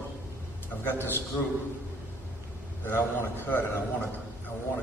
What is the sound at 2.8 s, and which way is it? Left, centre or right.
Speech, left.